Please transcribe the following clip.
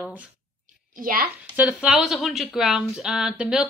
Yeah. So the flour's 100 grams and the milk.